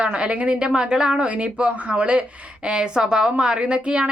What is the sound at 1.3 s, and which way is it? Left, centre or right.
A woman's voice, right.